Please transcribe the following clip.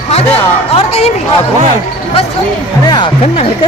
और कहीं भी। बस। अरे आखन ना।